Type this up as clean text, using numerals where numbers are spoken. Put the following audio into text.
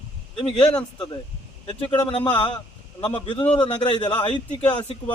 ನಿಮಗೇನು ಅನಿಸ್ತದೆ? ಹೆಚ್ಚು ಕಡಿಮೆ ನಮ್ಮ ನಮ್ಮ ಬಿದನೂರು ನಗರ ಇದೆಯಲ್ಲ, ಐತಿಹಾಸಿಕವಾಗಿ.